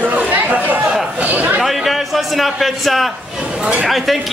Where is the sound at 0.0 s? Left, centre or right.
Right.